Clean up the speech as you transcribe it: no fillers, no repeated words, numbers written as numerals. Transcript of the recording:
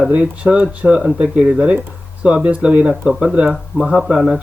ಆದರೆ ಛ ಛ ಅಂತ ಕೇಳಿದ್ದಾರೆ. ಸೊ ಆಬ್ವಿಯಸ್ಲಿ ಅವು ಏನಾಗ್ತಾವಪ್ಪ ಅಂದ್ರೆ ಮಹಾಪ್ರಾಣ.